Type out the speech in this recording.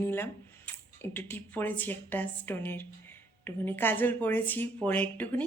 নিলাম, একটু টিপ পরেছি একটা স্টোনের, একটুখানি কাজল পরেছি, পরে একটুখানি।